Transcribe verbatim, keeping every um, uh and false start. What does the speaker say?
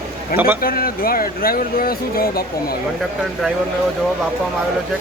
Conductor અને driver દ્વારા શું જવાબ આપવામાં આવ્યો? કંડક્ટર અને ડ્રાઈવરનો એવો જવાબ આપવામાં આવેલો છે.